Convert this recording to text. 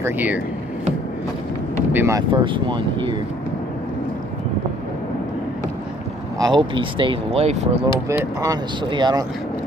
Over here. Be my first one here. I hope he stays away for a little bit. Honestly, I don't.